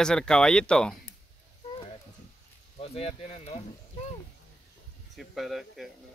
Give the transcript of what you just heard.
Es el caballito. José ya tiene nombre. Sí, para que.